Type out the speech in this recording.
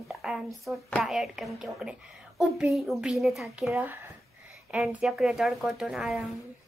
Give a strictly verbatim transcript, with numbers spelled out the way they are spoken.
I am so tired, કેમ કે ઓકને ઊભી ઊભીને થાકી રહ્યા એન્ડ ત્યાંકરે તડકો તો ના.